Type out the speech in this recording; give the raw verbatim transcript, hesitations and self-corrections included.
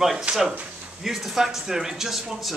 Right, so use the factor theorem. It just wants